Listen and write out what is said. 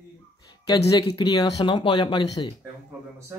Quer dizer que criança não pode aparecer. É um problema sério.